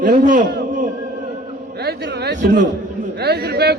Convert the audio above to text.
ಎಲ್ಲರೂ ಸುಮ್ಮನೆ.